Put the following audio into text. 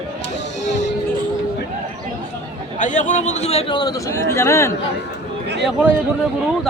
আর এখনো বলতেছি ভাই একটা কথা দর্শক, কি জানেন, এখনো এই ধরনের গরু।